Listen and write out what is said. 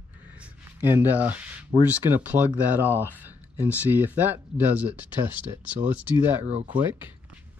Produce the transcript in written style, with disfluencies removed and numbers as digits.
And we're just gonna plug that off and see if that does it to test it. So let's do that real quick.